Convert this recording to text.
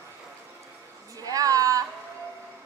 Yeah.